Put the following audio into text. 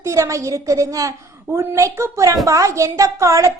திறமை இருக்குதுங்க. உண்மைக்கு புறம்பா எந்த கால.